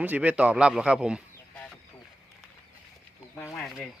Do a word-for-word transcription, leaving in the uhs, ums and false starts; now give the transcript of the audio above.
ผมสิไปตอบรับหรอครับผม ราคาถูก ถูกมากมากๆเลย